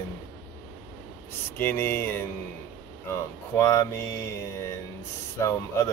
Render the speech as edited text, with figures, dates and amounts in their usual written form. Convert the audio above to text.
Skinny and Kwame and some other.